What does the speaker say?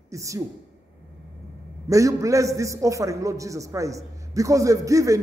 It's you. May you bless this offering, Lord Jesus Christ, because they've given.